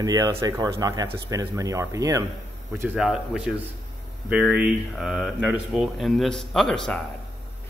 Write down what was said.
And the LSA car is not gonna have to spend as many RPM, which is very noticeable in this other side.